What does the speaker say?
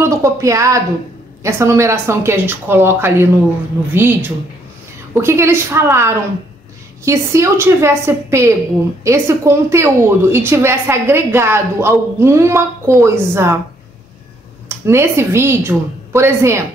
Do copiado, essa numeração que a gente coloca ali no vídeo, o que que eles falaram? Que se eu tivesse pego esse conteúdo e tivesse agregado alguma coisa nesse vídeo, por exemplo,